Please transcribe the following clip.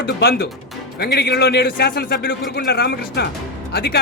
బంద్. వెంకటగిరిలో నేడు శాసనసభ్యులు కురుగొండ్ల రామకృష్ణ అధికార.